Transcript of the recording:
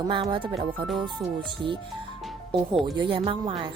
มากไม่ว่าจะเป็นอะโวคาโดซูชิ โอ้โห เยอะแยะมากมาย